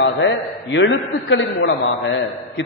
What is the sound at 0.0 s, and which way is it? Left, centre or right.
A man's voice, left.